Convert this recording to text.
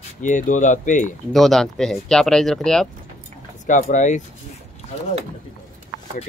ये दो दांत पे है। दो दांत पे है। क्या प्राइस रख रहे हैं आप? इसका प्राइस?